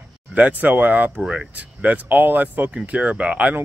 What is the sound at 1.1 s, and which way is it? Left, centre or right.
Speech, centre.